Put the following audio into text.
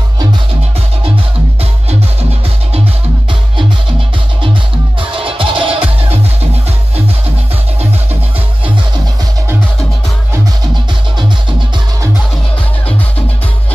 (no speech)